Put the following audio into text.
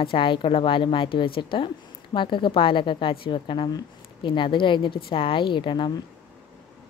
ചായക്കുള്ള പാല് മാറ്റി വെച്ചിട്ട് മക്കൾക്ക് പാലൊക്കെ കാച്ചി വെക്കണം. പിന്നെ അത് കഴിഞ്ഞിട്ട് ചായ ഇടണം.